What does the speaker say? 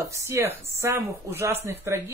Всех самых ужасных трагедий.